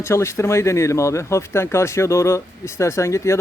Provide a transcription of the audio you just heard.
Çalıştırmayı deneyelim abi. Hafiften karşıya doğru istersen git ya da.